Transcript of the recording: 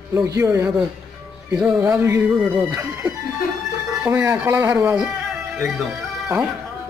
ल के हो यहाँ त भित्र राजुगिरी पो भेट्नु त। तपाईँ यहाँ कलाकार भएको? एकदम।